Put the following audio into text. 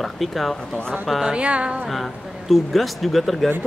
Praktikal atau apa. Tutorial. Nah, tugas juga tergantung.